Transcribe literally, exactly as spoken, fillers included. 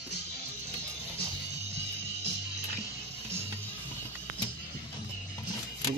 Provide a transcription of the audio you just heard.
We're